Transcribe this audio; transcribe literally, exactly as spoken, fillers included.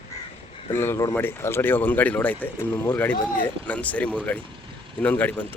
ಎಲ್ಲ ಲೋಡ್ ಮಾಡಿ ಆಲ್ರೆಡಿ ಇವಾಗ ಒಂದು ಗಾಡಿ ಲೋಡ್ ಐತೆ. ಇನ್ನು ಮೂರು ಗಾಡಿ ಬಂದಿದೆ, ನನ್ನ ಸೇರಿ ಮೂರು ಗಾಡಿ. ಇನ್ನೊಂದು ಗಾಡಿ ಬಂತು.